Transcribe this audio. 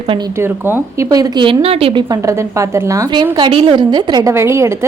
பண்ணிட்டு இருக்கோம். இப்போ இதுக்கு எண்ணாட்டு எப்படி பண்ணுறதுன்னு பார்த்துடலாம். ஃப்ரேம் கடியிலிருந்து த்ரெட்டை வெளியே எடுத்து